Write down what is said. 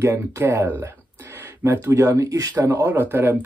Igen, kell. Mert ugyan Isten arra teremtette